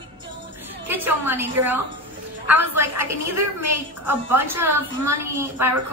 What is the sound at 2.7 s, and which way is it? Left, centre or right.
Speech, right.